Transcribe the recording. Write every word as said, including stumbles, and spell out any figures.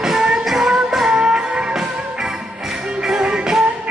Coba.